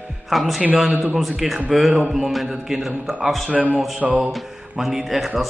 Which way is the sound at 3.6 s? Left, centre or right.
Centre.